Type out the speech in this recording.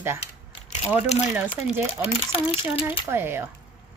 얼음을 넣어서 이제 엄청 시원할 거예요.